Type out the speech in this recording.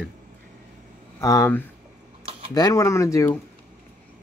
Then what I'm going to do